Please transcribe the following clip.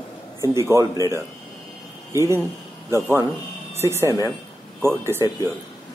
in the gallbladder. Even the one 6 mm got disappeared.